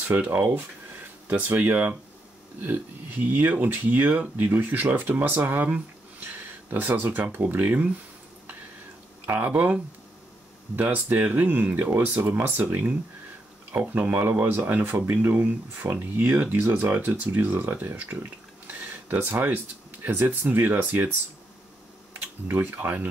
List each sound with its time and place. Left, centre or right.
1.3 s speech: right
3.3 s speech: right
9.2 s speech: right
10.8 s speech: right
19.0 s speech: right
22.1 s speech: right